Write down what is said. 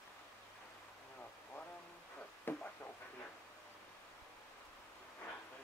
Ja, warm. Pak je ongeveer.